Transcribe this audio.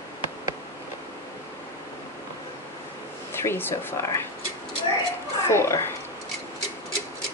Three so far. 4.